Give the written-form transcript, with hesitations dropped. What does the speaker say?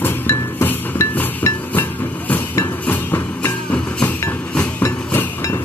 (no speech)